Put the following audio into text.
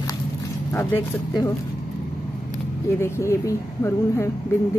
आप देख सकते हो। ये देखिए, ये भी मरून है, बिंदी।